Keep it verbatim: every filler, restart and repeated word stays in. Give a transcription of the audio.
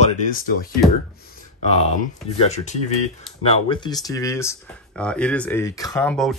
But it is still here. Um, you've got your T V. Now with these T Vs, uh, it is a combo.